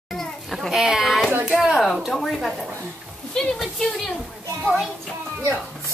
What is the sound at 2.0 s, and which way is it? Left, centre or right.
Speech, centre.